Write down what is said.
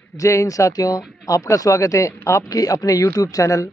जय हिंद साथियों, आपका स्वागत है आपके अपने YouTube channel.